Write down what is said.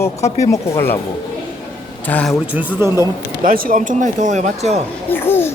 커피 먹고 가려고. 자, 우리 준수도 너무 날씨가 엄청나게 더워요, 맞죠? 이거.